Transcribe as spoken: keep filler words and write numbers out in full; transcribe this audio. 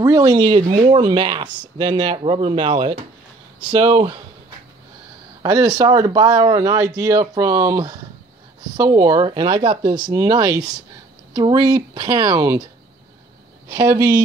Really needed more mass than that rubber mallet. So I decided to buy an idea from Thor, and I got this nice three pound heavy.